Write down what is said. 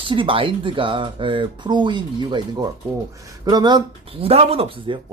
확실히 마인드가 프로인 이유가 있는 것 같고, 그러면 부담은 없으세요?